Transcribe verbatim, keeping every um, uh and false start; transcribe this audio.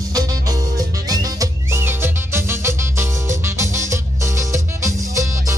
(no speech)